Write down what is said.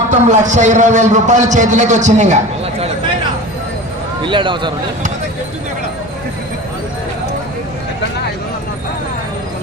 మొత్తం 1,20,000 రూపాయలు చేతిలోకి వచ్చింది. ఇంకా.